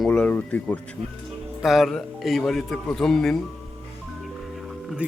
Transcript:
মঙ্গল আরতি করছেন। তার এই বাড়িতে প্রথম দিন।